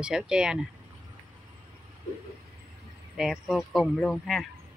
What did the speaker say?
Xẻo tre nè, đẹp vô cùng luôn ha.